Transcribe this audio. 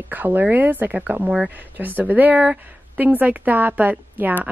Color is. Like I've got more dresses over there, things like that. But yeah,